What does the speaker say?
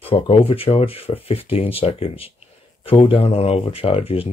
Proc Overcharge for 15 seconds. Cooldown on overcharge is